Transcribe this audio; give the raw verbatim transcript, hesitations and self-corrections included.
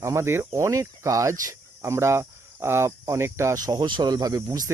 আমাদের অনেক কাজ আমরা আহ, অনেকটা সহজ সরলভাবে বুঝতে।